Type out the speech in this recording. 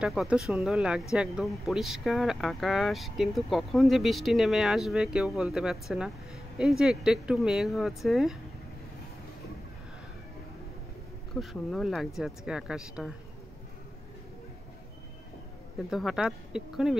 এটা কত সুন্দর লাগছে, একদম পরিষ্কার আকাশ, কিন্তু কখন যে বৃষ্টি নেমে আসবে কেউ বলতে পারছে না। এই যে একটু একটু মেঘ হচ্ছে, খুব সুন্দর লাগছে আজকে আকাশটা, কিন্তু হঠাৎ এক্ষুনি।